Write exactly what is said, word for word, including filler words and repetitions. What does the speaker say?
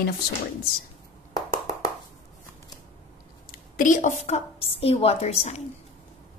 Of Swords. Three of Cups, a water sign.